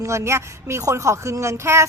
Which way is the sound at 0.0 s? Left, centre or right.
Right.